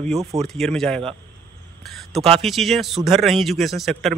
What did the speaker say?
वो fourth year में जाएगा। तो काफ़ी चीज़ें सुधर रही एजुकेशन सेक्टर।